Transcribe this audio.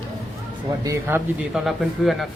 สวัสดีครับ ยินดีต้อนรับเพื่อนๆนะ